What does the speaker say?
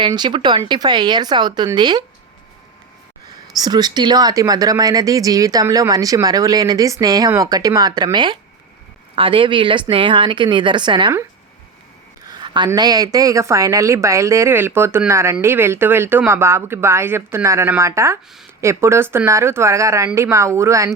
Friendship 25 years అవుతుంది. సృష్టిలో అతి మధురమైనది, జీవితంలో మనిషి మరువలేనిది స్నేహం ఒక్కటి మాత్రమే. అదే వీళ్ళ స్నేహానికి నిదర్శనం. అన్నయ్య అయితే ఇక ఫైనల్లీ బయలుదేరి వెళ్ళిపోతున్నారండి. వెళ్తూ వెళ్తూ మా బాబుకి బాయ్ చెప్తున్నారనమాట. ఎప్పుడు వస్తున్నారు, త్వరగా రండి మా ఊరు అని.